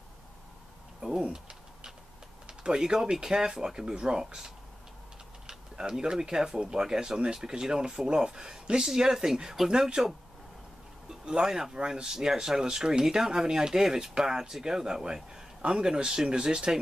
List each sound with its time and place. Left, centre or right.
1.3 s a sound: right
2.4 s speech: right
5.5 s speech: centre
11.1 s speech: centre